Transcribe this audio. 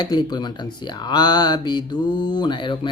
এক আলিফ পরিমাণ টানছি, আবিদুনা এরকম।